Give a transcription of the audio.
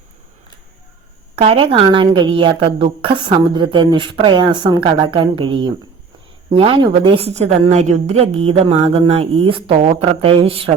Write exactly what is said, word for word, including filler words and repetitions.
കര കാണാൻ കഴിയാത്ത ദുഃഖസമുദ്രത്തെ നിഷ്പ്രയാസം കടക്കാൻ കഴിയും. ഞാൻ ഉപദേശിച്ചു തന്ന രുദ്രഗീതമാകുന്ന ഈ സ്തോത്രത്തെ.